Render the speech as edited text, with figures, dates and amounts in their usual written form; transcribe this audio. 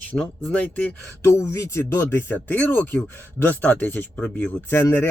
Знайти, то у віці до 10 років до 100 тисяч пробігу це нереально.